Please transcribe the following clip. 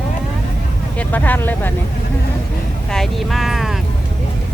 เฮ็ดประทันเลยแบบนี้ ขายดีมาก